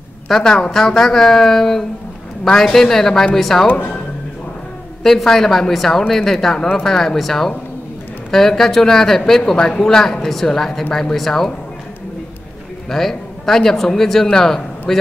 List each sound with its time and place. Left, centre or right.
0.3 s speech: centre
3.6 s speech: left
5.0 s speech: centre
12.9 s a man's voice: centre